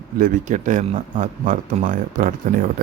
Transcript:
ലഭിക്കട്ടെ എന്ന ആത്മാർത്ഥമായ പ്രാർത്ഥനയോടെ.